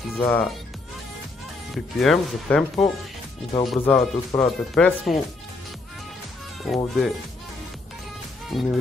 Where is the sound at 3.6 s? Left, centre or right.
Centre.